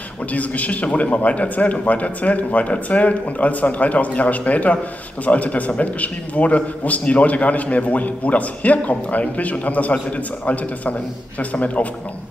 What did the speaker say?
Und diese Geschichte wurde immer weitererzählt und weitererzählt und weitererzählt. Und als dann 3000 Jahre später das Alte Testament geschrieben wurde, wussten die Leute gar nicht mehr, wo das herkommt eigentlich, und haben das halt mit ins Alte Testament aufgenommen.